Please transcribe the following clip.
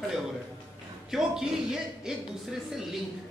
खड़े हो रहे हैं? क्योंकि ये एक दूसरे से लिंक है।